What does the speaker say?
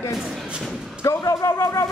Go, go, go, go, go.